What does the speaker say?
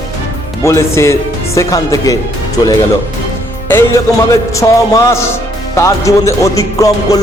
বলে সে সেখান থেকে চলে গেল। এইরকমভাবে 6 মাস তার জীবনে অতিক্রম করল।